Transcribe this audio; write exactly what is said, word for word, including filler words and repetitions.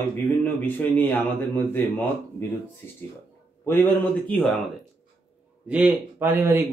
বিভিন্ন বিষয় নিয়ে আমাদের মধ্যে মত বিরোধ সৃষ্টি হয়। পরিবারের মধ্যে কি হয় আমাদের, যে পারিবারিক।